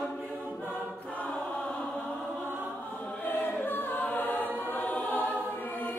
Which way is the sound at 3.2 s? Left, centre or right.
Left.